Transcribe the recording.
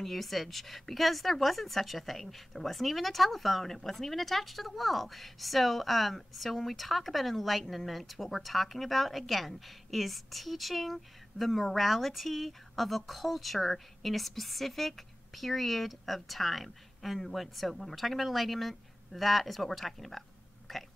Usage because there wasn't such a thing. There wasn't even a telephone. It wasn't even attached to the wall. So when we talk about Enlightenment, what we're talking about, again, is teaching the morality of a culture in a specific period of time. So when we're talking about Enlightenment, that is what we're talking about. Okay.